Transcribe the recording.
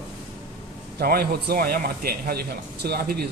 染完以后，只往掩码点一下就行了。这个 RPD。